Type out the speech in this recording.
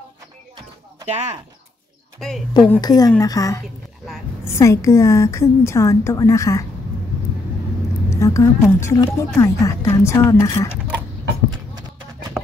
จ้า ปรุงเครื่องนะคะ ใส่เกลือครึ่งช้อนโต๊ะนะคะ แล้วก็ผงชูรสนิดหน่อยค่ะ ตามชอบนะคะ